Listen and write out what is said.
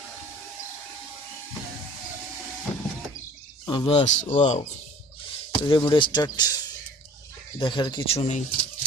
বাস, wow, remote start, দেখার কিছু নেই।